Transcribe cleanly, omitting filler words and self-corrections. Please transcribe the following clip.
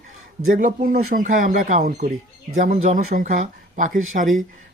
যেগুলো পূর্ণ সংখ্যায় আমরা কাউন্ট করি, যেমন জনসংখ্যা, পাখির সারি।